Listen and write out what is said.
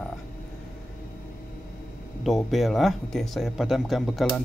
Doorbell lah. Okey, saya padamkan bekalan.